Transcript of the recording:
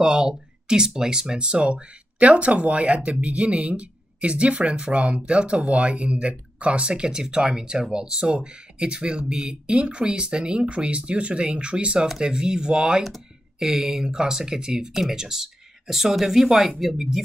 Called displacement. So delta y at the beginning is different from delta y in the consecutive time interval. So it will be increased and increased due to the increase of the Vy in consecutive images. So the Vy will be